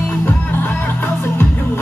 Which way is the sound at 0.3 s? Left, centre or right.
Left.